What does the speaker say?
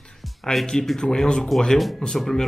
A equipe que o Enzo correu no seu primeiro